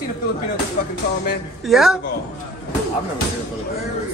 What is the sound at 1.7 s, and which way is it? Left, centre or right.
Speech, centre.